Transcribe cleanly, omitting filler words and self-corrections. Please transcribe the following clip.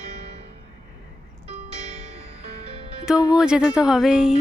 তবুও যেতে তো হবেই।